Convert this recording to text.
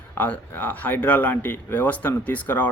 హైడ్రా లాంటి వ్యవస్థను తీసుకురావడం.